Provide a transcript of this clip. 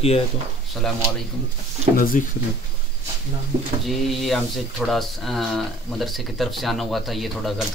किया है तो। अस्सलाम वालेकुम। नज़दीक से नहीं। जी, ये हमसे थोड़ा मदरसे की तरफ से आना हुआ था, ये थोड़ा गलत।